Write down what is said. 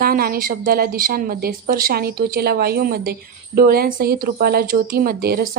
कान आणि शब्दाला दिशांमध्ये, स्पर्श आणि त्वचेला वायूमध्ये, डोळ्यांसहित रूपाला ज्योतीमध्ये, रसा.